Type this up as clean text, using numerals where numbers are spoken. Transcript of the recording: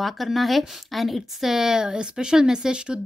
करना है। And it's special message to।